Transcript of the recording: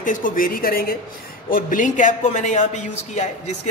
इसको वेरी करेंगे। और ब्लिंक ऐप को मैंने यहाँ पे यूज़ किया है, जिसके